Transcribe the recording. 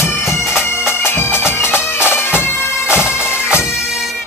(no speech)